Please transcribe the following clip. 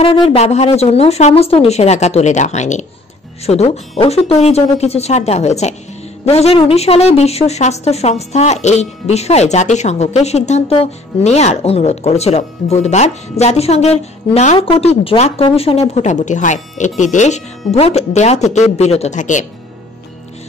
ধরনের ব্যবহারের জন্য সমস্ত নিষেধাজ্ঞা তুলে দেওয়া হয়নি, শুধু ওষুধ তৈরির জন্য কিছু ছাড় দেওয়া হয়েছে। 2019 সালে বিশ্ব স্বাস্থ্য সংস্থা এই বিষয়ে জাতিসংঘকে সিদ্ধান্ত নেয়ার অনুরোধ করেছিল। বুধবার জাতিসংঘের নারকোটিক ড্রাগ কমিশনে ভোটাভুটি হয়। একটি দেশ ভোট দেওয়া থেকে বিরত থাকে।